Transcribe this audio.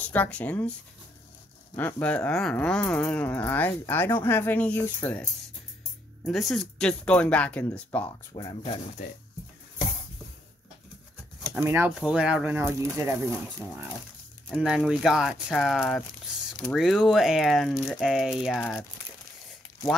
Instructions. But I don't know, I don't have any use for this. And this is just going back in this box when I'm done with it. I mean, I'll pull it out and I'll use it every once in a while. And then we got screw and a